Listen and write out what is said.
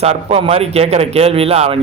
சர்ப்ப மாதிரி கேட்குற கேள்வியில் அவன்.